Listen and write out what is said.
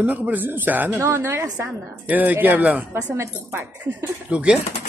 Una conversación sana. No, no era sana. ¿Era de qué hablaba? Pásame tu pack. ¿Tú qué?